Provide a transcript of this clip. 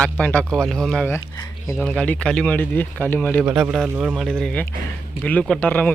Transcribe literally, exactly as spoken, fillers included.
ನಾಲ್ಕು ಪಾಯಿಂಟ್ ಹಾಕೋ ಅಲ್ಲಿ ಹೋದ್ಮ್ಯಾಗ. ಇದೊಂದು ಗಾಡಿ ಖಾಲಿ ಮಾಡಿದ್ವಿ. ಖಾಲಿ ಮಾಡಿ ಬಡ ಬಡ ಲೋಡ್ ಮಾಡಿದ್ರಿ. ಈಗ ಬಿಲ್ಲು ಕೊಟ್ಟಾರ ನಮಗೆ.